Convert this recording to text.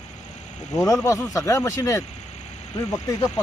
रोलरपासून सगळ्या मशीन आहेत. तुम्ही फक्त इथं.